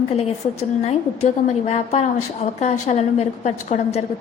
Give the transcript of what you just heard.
కలిగే సూచనలున్నాయి. ఉద్యోగం మరియు వ్యాపార అవకాశాలను మెరుగుపరచుకోవడం జరుగుతుంది.